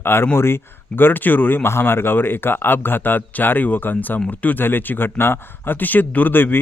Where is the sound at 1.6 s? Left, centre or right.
Left.